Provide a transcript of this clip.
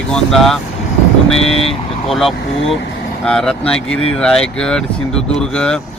Gonda, Pune, Kolhapur, Ratnagiri, Raigad, Sindhudurg.